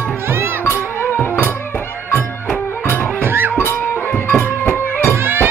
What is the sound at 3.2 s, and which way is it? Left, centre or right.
Music, right.